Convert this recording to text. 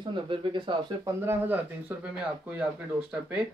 90 रुपये के हिसाब से 15,300 रुपये में आपको ये आपके डोर स्टेप पे।